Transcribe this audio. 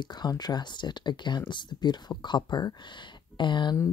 Contrast it against the beautiful copper and